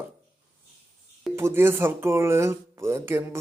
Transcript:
പുതിയ സർക്കുലറിൽ കേന്ദ്ര.